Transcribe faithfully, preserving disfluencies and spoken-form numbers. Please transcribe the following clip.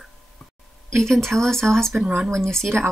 You can tell a cell has been run when you see the